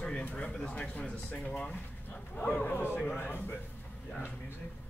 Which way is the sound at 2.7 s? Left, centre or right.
Left.